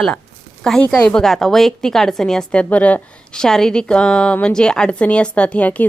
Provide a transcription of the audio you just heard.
काही काही बघा आता वैयक्तिक अडचणी असतात बरं, शारीरिक म्हणजे अडचणी असतात ह्या की.